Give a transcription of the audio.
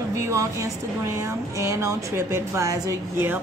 Review on Instagram and on TripAdvisor. Yelp.